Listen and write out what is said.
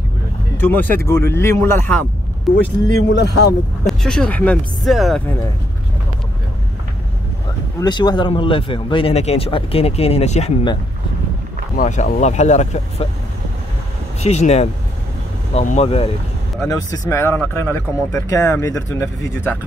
نتوما واش تقولوا، الليم ولا الحامض؟ واش الليم ولا الحامض؟ شو الحمام بزاف هنا، ولا شي واحد راه مهلا فيهم. باين هنا كاين هنا شي حمام ما شاء الله، بحال راك في شي جنان، اللهم بارك. أنا والسي إسماعيل رانا قرينا les commentaires كاملين درتو لنا في الفيديو تاع.